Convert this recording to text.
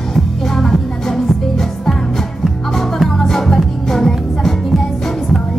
Che la mattina già mi sveglio stanca, a volte da una sorta di indolenza, mi vesto, mi spoglio.